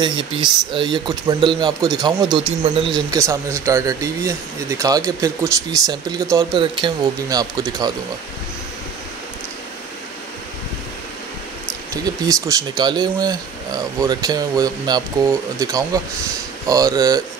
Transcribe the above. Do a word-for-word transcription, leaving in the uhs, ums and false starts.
ये पीस, ये कुछ बंडल मैं आपको दिखाऊंगा, दो तीन बंडल हैं जिनके सामने से टाट हटी हुई है, ये दिखा के फिर कुछ पीस सैंपल के तौर पर रखे हैं, वो भी मैं आपको दिखा दूंगा। ठीक है, पीस कुछ निकाले हुए हैं, वो रखे हुए हैं, वो मैं आपको दिखाऊंगा। और।